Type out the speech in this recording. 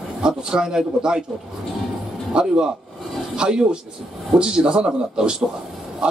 あと使えないとこ大腸とか、あるいは廃用牛ですよ。お乳出さなくなった牛とか。あ